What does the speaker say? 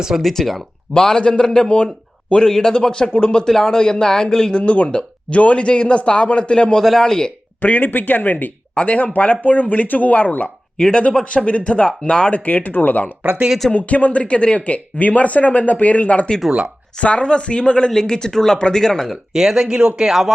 ശ്രദ്ധിച്ചു കാണും. ബാലചന്ദ്രന്റെ മോൻ ഒരു ഇടതുപക്ഷ കുടുംബത്തിലാണ് എന്ന ആംഗിളിൽ നിന്നുകൊണ്ട് ജോലി ചെയ്യുന്ന സ്ഥാപനത്തിലെ മുതലാളിയെ പ്രീണിപ്പിക്കാൻ വേണ്ടി അദ്ദേഹം പലപ്പോഴും വിളിച്ചുകൂവാറുള്ള ഇടതുപക്ഷ വിരുദ്ധത നാട് കേട്ടിട്ടുള്ളതാണ്. പ്രത്യേകിച്ച് മുഖ്യമന്ത്രിക്കെതിരെയൊക്കെ വിമർശനം എന്ന പേരിൽ നടത്തിയിട്ടുള്ള സർവ്വസീമകളും ലംഘിച്ചിട്ടുള്ള പ്രതികരണങ്ങൾ, ഏതെങ്കിലുമൊക്കെ.